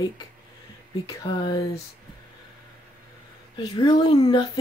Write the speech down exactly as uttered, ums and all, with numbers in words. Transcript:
Because there's really nothing.